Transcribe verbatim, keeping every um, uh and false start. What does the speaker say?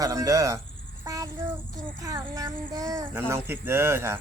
ข้าวนำเด้อ ป้าลูกกินข้าวนำเด้อ น้ำน้องทิพย์เด้อค่ะ.